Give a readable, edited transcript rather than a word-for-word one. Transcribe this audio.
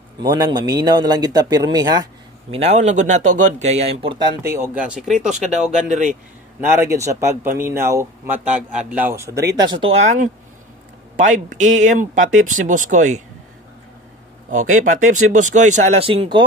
Mo nang maminaw na lang kita pirmi ha. Minawon lang gud nato god kaya importante og ang sekretos kadaugan diri nara gyud sa pagpaminaw matag adlaw. So dirita sa tuang 5 AM patip si Buskoy. Okay, patip si Buskoy sa alas 5.